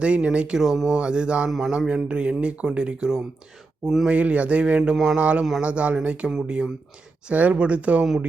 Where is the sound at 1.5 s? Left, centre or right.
Centre.